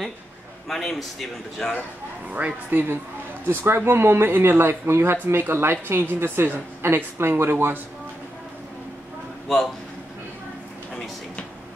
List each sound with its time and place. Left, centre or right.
0.7 s a man's voice: centre
2.2 s speech: right